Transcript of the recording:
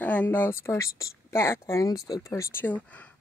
And those first back ones, the first two,